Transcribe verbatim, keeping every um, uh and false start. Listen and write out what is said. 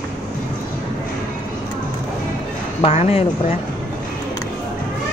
បានទេលោកព្រះ។